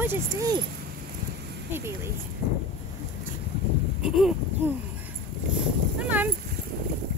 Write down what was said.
Gorgeous day. Hey, Bailey. Come on.